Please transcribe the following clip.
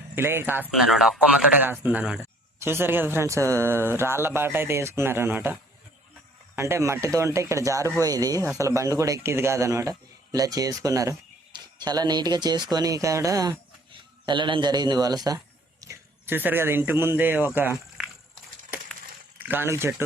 ఇలాగే కాస్తుంది అనమాట, ఒక్క కొమ్మతోటే కాస్తుంది అనమాట. చూసారు కదా ఫ్రెండ్స్, రాళ్ళ బాట అయితే వేసుకున్నారు అనమాట. అంటే మట్టితో ఉంటే ఇక్కడ జారిపోయేది, అసలు బండి కూడా ఎక్కేది కాదనమాట. ఇలా చేసుకున్నారు, చాలా నీట్గా చేసుకొని ఇక్కడ వెళ్ళడం జరిగింది వలస. చూసారు కదా, ఇంటి ముందే ఒక గానుగ చెట్టు.